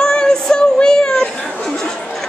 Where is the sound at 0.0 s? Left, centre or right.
Centre.